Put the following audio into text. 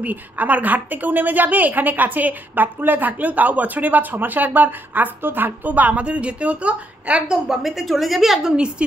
আমার ঘাট থেকেও নেমে যাবে, এখানে কাছে বাদকুল্লায় থাকলেও তাও বছরে বা 6 মাসে একবার আসতো থাকতো, বা আমাদেরও যেতে হতো, একদম বম্বেতে চলে যাবি, একদম নিশ্চিত।